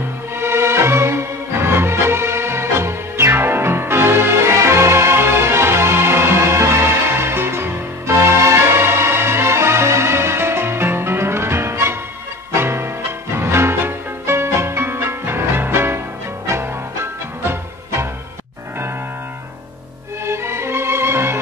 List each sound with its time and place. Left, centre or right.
0.4 s music: right
20.2 s music: right